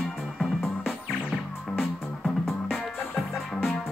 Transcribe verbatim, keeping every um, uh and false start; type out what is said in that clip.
(no speech)